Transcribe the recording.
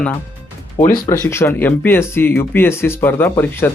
Police प्रशिक्षण, MPSC, UPSC स्पर्धा परीक्षा.